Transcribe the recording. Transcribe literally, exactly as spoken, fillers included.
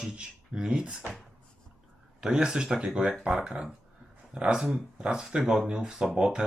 Nic, to jest coś takiego jak parkrun. Raz, raz w tygodniu, w sobotę.